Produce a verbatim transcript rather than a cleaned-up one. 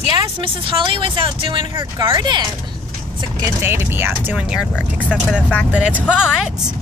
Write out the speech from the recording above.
Yes, Missus Holly was out doing her garden. It's a good day to be out doing yard work, except for the fact that it's hot.